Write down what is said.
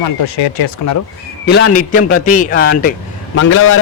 మనతో షేర్ చేసుకున్నారు. ఇలా నిత్యం ప్రతి అంటే మంగళవారం.